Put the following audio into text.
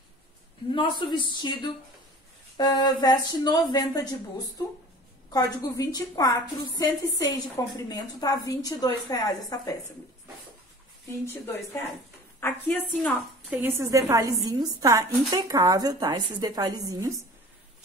Nosso vestido veste 90 de busto, código 24, 106 de comprimento, tá R$ 22 essa peça, R$ 22. Aqui, assim, ó, tem esses detalhezinhos, tá? Impecável, tá? Esses detalhezinhos.